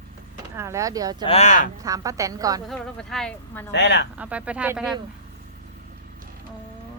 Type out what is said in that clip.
แล้วเดี๋ยวจะมาถามป้าแตนก่อน ขอโทษเราไปถ่ายมาน้อง ได้ล่ะ เอาไปถ่ายไปถ่าย โอ้